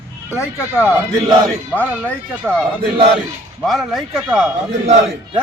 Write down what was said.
ఐక్యత, మాలల ఐక్యత, మాలల ఐక్యత.